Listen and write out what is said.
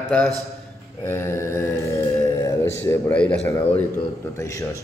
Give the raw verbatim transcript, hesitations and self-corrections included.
Eh, a ver si por ahí la zanahoria i tot, tot això.